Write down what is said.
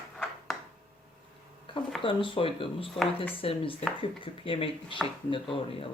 Kabuklarını soyduğumuz domateslerimizi de küp küp yemeklik şeklinde doğrayalım.